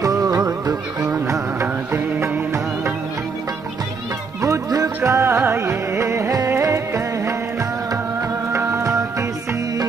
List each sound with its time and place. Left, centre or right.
0.0 s music: right
1.0 s music: right
4.4 s music: right
5.0 s music: right
8.5 s music: right